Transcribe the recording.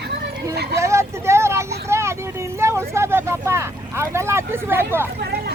ನೀವು ದೇವರಾಗಿದ್ರೆ ನೀನು ಇಲ್ಲೇ ಉಳ್ಸ್ಕೋಬೇಕಪ್ಪ, ಅವನ್ನೆಲ್ಲ ಹತ್ತಿಸ್ಬೇಕು.